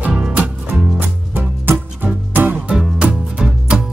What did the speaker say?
(no speech)